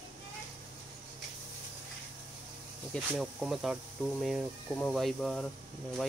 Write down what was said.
ඒකෙත් මේ ඔක්කොම තට්ටු, මේ ඔක්කොම වයි බාර්.